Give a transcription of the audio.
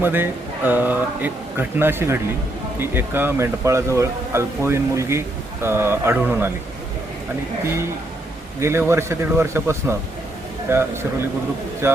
मध्ये एक घटना अशी घडली की एका मेंढपाळाजवळ अल्पवयीन मुलगी आढळून आली आणि ती गेले वर्ष दीड वर्षापासून त्या शिरोली बुद्रुकच्या.